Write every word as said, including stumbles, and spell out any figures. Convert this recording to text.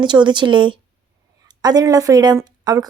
ചോദിച്ചില്ലേ? അതിനുള്ള ഫ്രീഡം അവൾക്ക്.